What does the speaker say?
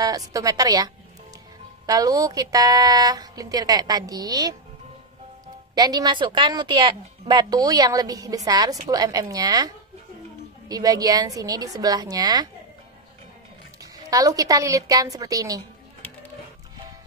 1 meter ya. Lalu kita pelintir kayak tadi. Dan dimasukkan mutia batu yang lebih besar 10 mm nya di bagian sini di sebelahnya. Lalu kita lilitkan seperti ini.